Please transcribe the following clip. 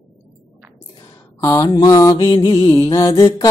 ஆன்மாவினில் அது.